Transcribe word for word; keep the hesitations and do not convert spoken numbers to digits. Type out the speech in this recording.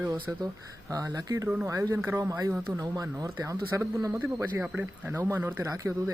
હશે તો લકી ડ્રોનું આયોજન કરવામાં આવ્યું હતું નવમા નોરતે. આમ તો શરદ પૂનમ હતી, પણ પછી આપણે નવમા નોરતે રાખ્યું હતું.